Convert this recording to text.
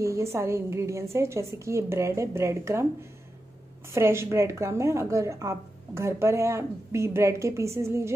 ये सारे इंग्रेडिएंट्स है, जैसे कि ये ब्रेड है, bread crumb, fresh bread crumb है। अगर आप घर पर है ब्रेड के पीसेस लीजिए।